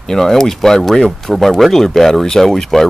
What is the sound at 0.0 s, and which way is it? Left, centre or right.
A man's voice, centre.